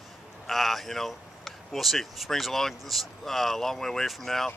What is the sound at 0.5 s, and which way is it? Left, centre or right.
Speech, centre.